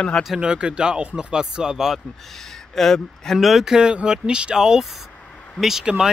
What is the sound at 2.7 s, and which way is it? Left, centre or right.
Speech, centre.